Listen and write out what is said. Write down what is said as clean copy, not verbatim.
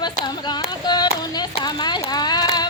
સમરણ કરું ને સમાયા.